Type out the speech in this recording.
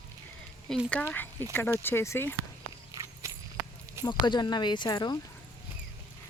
ఇంకా ఇక్కడ వచ్చేసి మొక్కజొన్న వేశారు.